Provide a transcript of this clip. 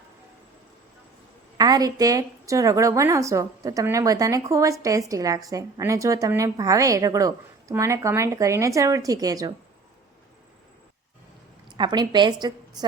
આ રીતે જો રગડો બનાવશો તો તમને બધાને ખૂબ જ ટેસ્ટી લાગશે અને જો તમને ભાવે રગડો તો મને કમેન્ટ કરીને જરૂરથી કહેજો. આપણી પેસ્ટ.